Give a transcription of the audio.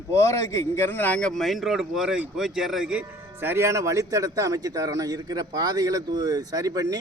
போகிறதுக்கு இங்கேருந்து நாங்கள் மெயின் ரோடு போகிறதுக்கு போய் சேர்றதுக்கு சரியான வழித்தடத்தை அமைச்சு தரணும். இருக்கிற பாதைகளை சரி பண்ணி.